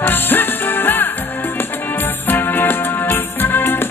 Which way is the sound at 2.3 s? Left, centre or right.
Left.